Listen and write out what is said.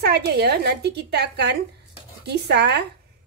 Saja ya, nanti kita akan kisar.